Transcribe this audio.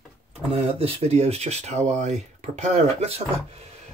And this video is just how I prepare it. Let's have a